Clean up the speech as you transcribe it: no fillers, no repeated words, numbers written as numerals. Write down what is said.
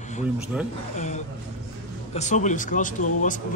Будем ждать. Соболев сказал, что у вас